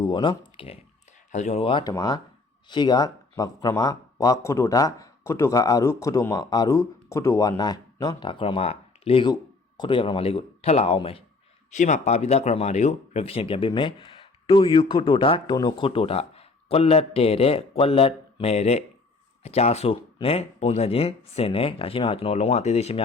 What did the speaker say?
ပေါ့နော်ကဲအဲဒါကျွန်တော်တို့ကဒီမှာရှေ့က grammar ဝါခုတိုတာခုတိုကအာရုခုတိုမအာရုခုတိုဝနိုင်နော်ဒါ grammar ၄ခုခုတိုရ grammar ၄ခုထပ်လာအောင်မယ်ရှေ့မှာပါပြီးသား grammar တွေကို revision ပြန်ပေးမယ်။ ということだとのことだကွက်လပ်တယ်တဲ့ကွက်လပ်မယ်တဲ့အကြားဆိုနဲ့ပုံစံချင်းဆင်တယ်ဒါရှေ့မှာကျွန်တော်လုံးဝအသေးသေးရှင်းပြ။